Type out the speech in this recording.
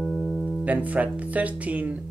Then fret 13